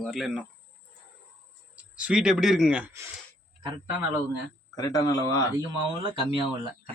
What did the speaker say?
வரல இன்னும். ஸ்வீட் எப்படி இருக்குங்க? கரெக்டான அளவுங்க. கரெக்டான அளவா? அதிகமாகவும் இல்லை, கம்மியாகவும் இல்லை.